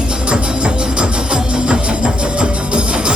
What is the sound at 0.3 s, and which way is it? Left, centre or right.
Music, right.